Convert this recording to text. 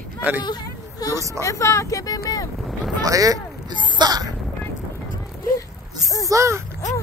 Allez, doucement. Eva, kenbe men m. Voyez? Ça. Ça.